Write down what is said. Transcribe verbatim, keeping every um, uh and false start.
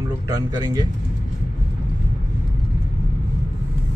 हम लोग टर्न करेंगे।